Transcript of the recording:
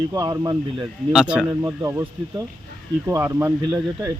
Eco Arman village, new টাউনের মধ্যে অবস্থিত ইকো আরমান ভিলেজ। এটা।